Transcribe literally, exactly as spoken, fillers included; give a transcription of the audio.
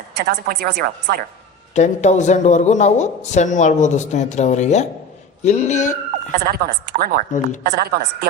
Ten thousand point zero zero. Slider. Ten ತೌಸಂಡ್ವರೆಗೂ ನಾವು send ಮಾಡ್ಬೋದು ಸ್ನೇಹಿತರೆ ಅವರಿಗೆ. ಇಲ್ಲಿ As an added bonus. Learn more. ನೋಡಿ. As an added bonus. The